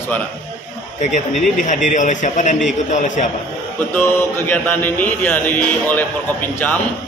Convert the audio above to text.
Suara. Kegiatan ini dihadiri oleh siapa dan diikuti oleh siapa? Untuk kegiatan ini dihadiri oleh Forkopimcam,